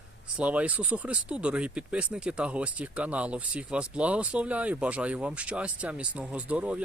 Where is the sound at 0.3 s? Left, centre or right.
Centre.